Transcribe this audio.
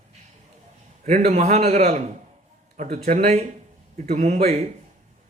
రెండు మహానగరాలను, అటు చెన్నై ఇటు ముంబై.